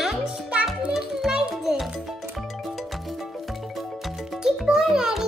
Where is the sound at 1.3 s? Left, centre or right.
Right.